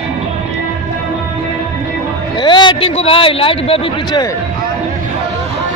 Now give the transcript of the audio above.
ए टिंकू भाई, light baby पीछे।